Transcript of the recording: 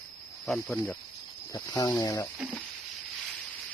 ฟันเพิ่นอยากห่างแน่แล้ว